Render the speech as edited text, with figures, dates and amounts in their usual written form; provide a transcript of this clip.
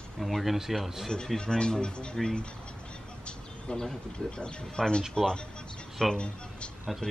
And we're gonna see how it sits. He's running on 3 I might have to do it that way. 5-inch block. So that's what.